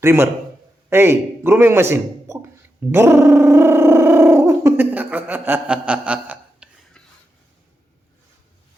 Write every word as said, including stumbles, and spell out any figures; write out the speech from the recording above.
Trimmer, A grooming machine.